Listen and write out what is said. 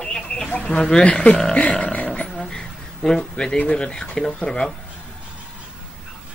المهم بعدا يويغ lḥeqq inu x rebɛa.